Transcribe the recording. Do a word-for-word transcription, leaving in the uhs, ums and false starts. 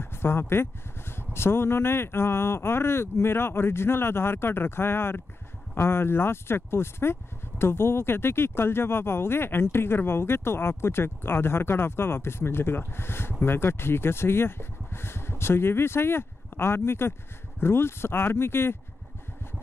वहाँ पे। सो, उन्होंने आ, और मेरा ओरिजिनल आधार कार्ड रखा है और last check post पे, तो वो वो कहते हैं कि कल जब आप आओगे एंट्री करवाओगे तो आपको चेक आधार कार्ड आपका वापस मिल जाएगा। मैं कहा ठीक है, सही है। सो ये भी सही है, आर्मी का रूल्स, आर्मी के।